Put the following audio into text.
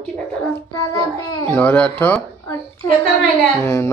9ରେ 8। କେତେ ମାଇଲା?